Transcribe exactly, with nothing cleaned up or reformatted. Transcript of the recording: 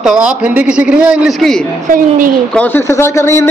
तो आप हिंदी की सीख रही हैं, इंग्लिश की? सर हिंदी की। कौन सी एक्सरसाइज कर रही है हिंदी?